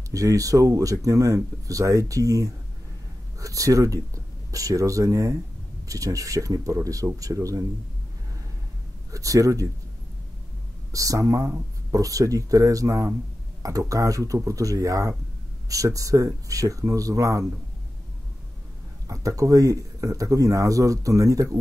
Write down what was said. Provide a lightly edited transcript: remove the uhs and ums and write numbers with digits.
Že jsou, řekněme, v zajetí chci rodit přirozeně, přičemž všechny porody jsou přirozený. Chci rodit sama v prostředí, které znám a dokážu to, protože já přece všechno zvládnu. A takový názor, to není tak.